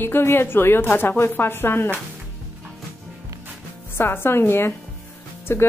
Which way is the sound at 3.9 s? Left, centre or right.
Left.